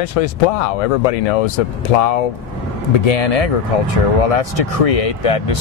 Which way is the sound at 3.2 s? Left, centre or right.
Left.